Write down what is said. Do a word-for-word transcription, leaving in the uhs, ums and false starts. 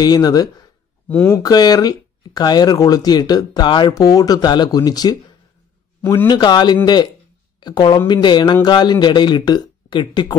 ചെയ്യുന്നത് മൂക്കയറിൽ കയറ് കൊളുത്തിയിട്ട് താഴ്പോട്ട് തല കുനിച്ച് മുന്നുകാലിന്റെ കുളമ്പിന്റെ ഇണങ്കാലിന്റെ ഇടയിലിട്ട് കെട്ടി.